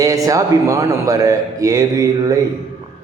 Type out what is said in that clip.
தேசாபிமானம் வர ஏது இல்லை.